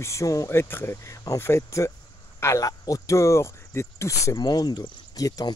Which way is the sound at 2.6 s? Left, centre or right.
Left.